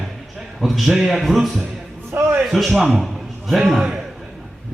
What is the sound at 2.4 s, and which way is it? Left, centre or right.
A man's voice, centre.